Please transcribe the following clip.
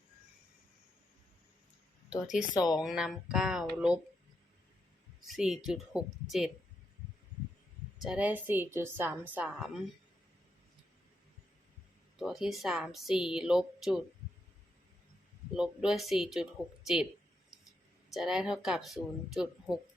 ตัวที่สองนำ9ลบ4.67จะได้4.33ตัวที่สาม4ลบจุด ลบด้วย4.67จะได้เท่ากับ0.6